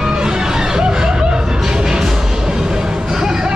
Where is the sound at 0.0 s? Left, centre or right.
Centre.